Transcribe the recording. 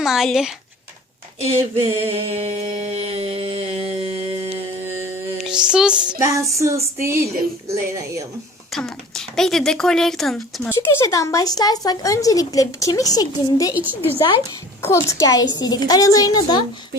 Hali. Evet. Sus. Ben sus değilim, Lena'yım. Tamam. Bekle, dekorları tanıtma. Şu köşeden başlarsak öncelikle kemik şeklinde iki güzel koltuk yerleştirdik. Aralarına da